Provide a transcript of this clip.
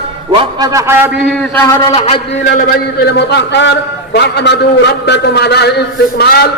وافتتح به شهر الحج إلى البيت المطهر، فاحمدوا ربكم على استكمال.